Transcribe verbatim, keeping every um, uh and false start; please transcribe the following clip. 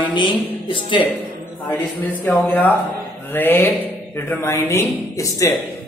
Step. R D S means क्या हो गया? Rate determining step.